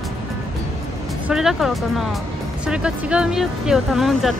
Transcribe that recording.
それだからかな。それか違うミルクティーを頼んじゃっ